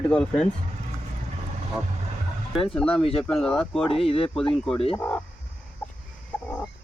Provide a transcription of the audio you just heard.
పెట్టుకోవాలి friends. Friends, ఇందా మీకు చెప్పాను కదా కోడి, ఇదే పొదిగిన కోడి.